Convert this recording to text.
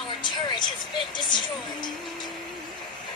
Our turret has been destroyed.